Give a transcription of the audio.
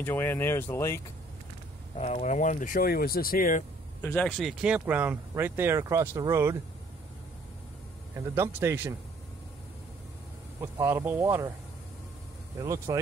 Joanne, there is the lake. What I wanted to show you is this here. There's actually a campground right there across the road and a dump station with potable water, it looks like.